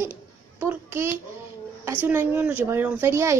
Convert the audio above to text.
Porque hace un año nos llevaron feria.